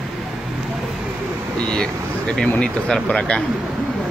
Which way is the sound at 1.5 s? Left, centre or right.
Centre.